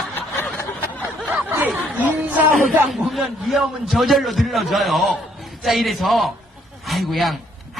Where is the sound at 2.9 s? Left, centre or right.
Centre.